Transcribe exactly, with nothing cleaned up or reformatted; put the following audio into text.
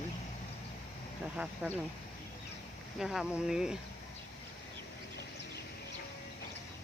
นะคะแป๊บหนึ่ง เนี่ยค่ะมุมนี้